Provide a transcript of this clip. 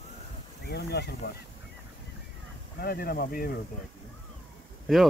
Görüm yaşıl baş. Mənə deyirəm abi ev öldürək. Yox.